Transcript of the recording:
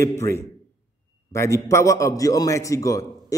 April. By the power of the Almighty God.